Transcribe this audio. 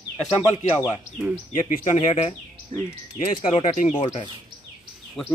Assemble किया हुआ है। ये पिस्टन हेड है, ये इसका रोटेटिंग बोल्ट है। उसमें।